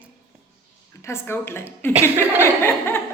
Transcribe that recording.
ठसका उठलाय.